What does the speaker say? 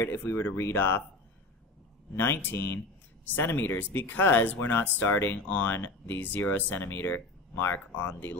If we were to read off 19 centimeters, because we're not starting on the 0 centimeter mark on the